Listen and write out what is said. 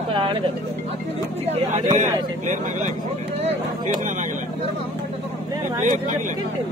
Player ମାଗିଲା କି? ସେ ସିନା ମାଗିଲା। ପ୍ଲେୟର ମାଗିଲା।